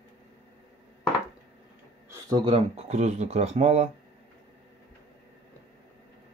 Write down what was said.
100 грамм кукурузного крахмала.